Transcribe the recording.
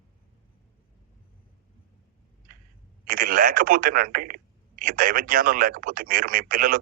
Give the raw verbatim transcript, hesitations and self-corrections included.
ఇది లేకపోతేనండి, ఈ దైవజ్ఞానం లేకపోతే మీరు మీ పిల్లలకు.